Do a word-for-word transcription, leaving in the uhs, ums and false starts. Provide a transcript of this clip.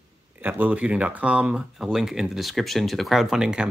At liliputing dot com, a link in the description to the crowdfunding campaign.